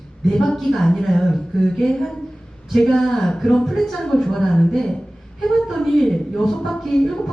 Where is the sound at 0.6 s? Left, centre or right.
Centre.